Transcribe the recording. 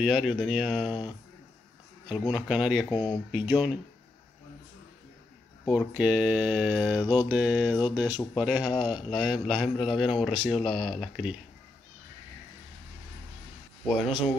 Diario tenía algunas canarias con pichones, porque dos de sus parejas, las hembras le habían aborrecido las crías. Pues no se me